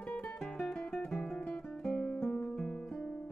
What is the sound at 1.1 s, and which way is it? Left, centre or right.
Guitar, centre.